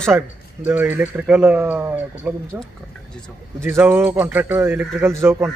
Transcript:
साहेब, electrical कुठलं तुमचं? Jijau contractor, electrical Jijau.